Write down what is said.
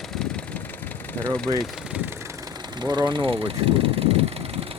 Робить бороновочку.